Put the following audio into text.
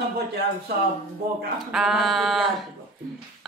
Bocca, so bocca. Ah.